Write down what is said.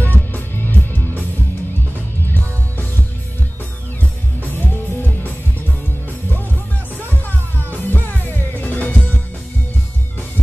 Vamos começar! Vem!